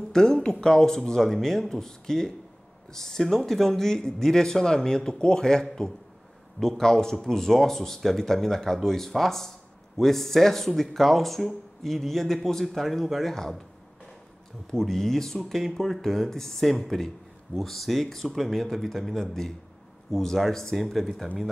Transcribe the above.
Tanto cálcio dos alimentos que, se não tiver um direcionamento correto do cálcio para os ossos, que a vitamina K2 faz, o excesso de cálcio iria depositar em lugar errado. Então, por isso que é importante sempre, você que suplementa a vitamina D, usar sempre a vitamina